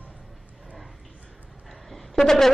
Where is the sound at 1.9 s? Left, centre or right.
Centre.